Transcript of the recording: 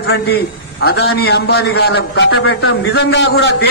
అదానీ అంబానీ గారికి కట్టబెట్టడం నిజంగా కూడా.